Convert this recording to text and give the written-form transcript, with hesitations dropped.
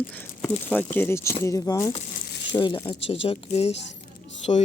Mutfak gereçleri var. Şöyle açacak ve soy.